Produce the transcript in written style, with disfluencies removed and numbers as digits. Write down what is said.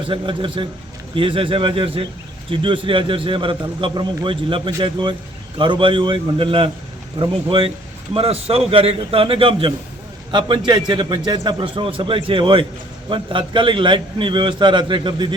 સાહેબ હાજર છે, પીએસઆઈ સાહેબ હાજર છે, ટીડીઓ શ્રી હાજર છે, અમારા તાલુકા પ્રમુખ હોય, જિલ્લા પંચાયત હોય, કારોબારી હોય, મંડળના પ્રમુખ હોય, અમારા સૌ કાર્યકર્તા અને ગામજનો. આ પંચાયત છે એટલે પંચાયતના પ્રશ્નો સફાઈ છે હોય, પણ તાત્કાલિક લાઇટની વ્યવસ્થા રાત્રે કરી દીધી.